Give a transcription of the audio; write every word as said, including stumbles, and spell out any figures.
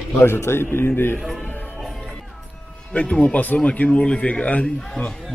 Ó, já tá aí pedindo aí. Aí, turma, passamos aqui no Olive Garden, ó.